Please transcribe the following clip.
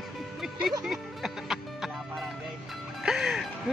Kelaparan, guys.